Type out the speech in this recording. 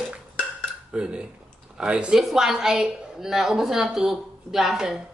Really? Ice. This one, I naubos na 2 glasses.